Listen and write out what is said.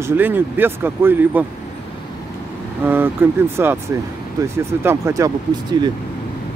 Сожалению, без какой-либо компенсации. То есть, если там хотя бы пустили.